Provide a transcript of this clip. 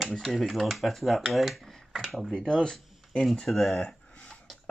Let me see if it goes better that way. Probably does. Into there.